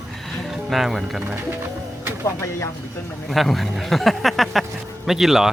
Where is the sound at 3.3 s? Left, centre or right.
Centre.